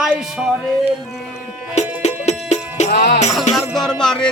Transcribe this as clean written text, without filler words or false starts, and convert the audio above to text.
সরের দিন আল্লাহর দরবারে।